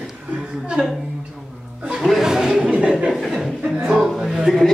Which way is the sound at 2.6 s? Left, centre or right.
Right.